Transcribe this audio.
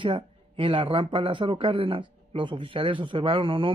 En la rampa Lázaro Cárdenas, los oficiales observaron a un